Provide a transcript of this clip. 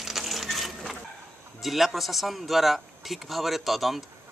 ଜିଲ୍ଲା ପ୍ରଶାସନ ଦ୍ୱାରା ଠିକ୍ ଭାବରେ ତଦନ୍ତ।